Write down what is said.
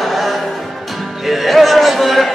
Que dejas.